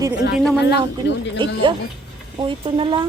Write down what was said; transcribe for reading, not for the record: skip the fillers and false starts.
Hindi naman natin. Hindi naman maubos. Oh, ito na lang.